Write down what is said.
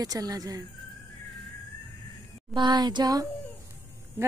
चला जाए। बाय, जाओ।